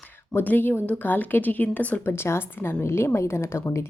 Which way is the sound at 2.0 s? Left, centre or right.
Left.